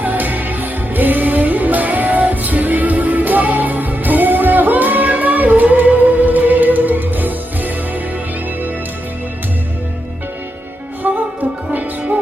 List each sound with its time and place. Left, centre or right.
0.0 s music: right
11.0 s music: right